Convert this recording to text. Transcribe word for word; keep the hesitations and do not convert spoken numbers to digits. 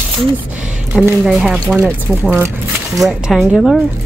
And then they have one that's more rectangular.